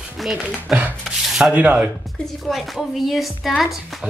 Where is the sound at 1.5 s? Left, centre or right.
Right.